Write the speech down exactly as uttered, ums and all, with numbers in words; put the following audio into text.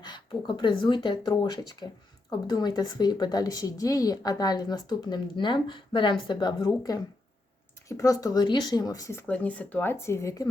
Покапризуйте трошечки, обдумайте свої подальші дії, а далі наступним днем беремо себе в руки і просто вирішуємо всі складні ситуації, з якими